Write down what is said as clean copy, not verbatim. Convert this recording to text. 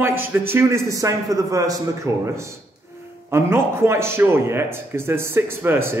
The tune is the same for the verse and the chorus. I'm not quite sure yet, because there's 6 verses.